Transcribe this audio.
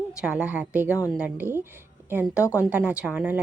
చాలా హ్యాపీగా ఉందండి. ఎంతో కొంత నా ఛానల్.